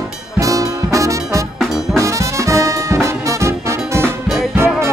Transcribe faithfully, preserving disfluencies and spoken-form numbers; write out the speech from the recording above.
(no speech)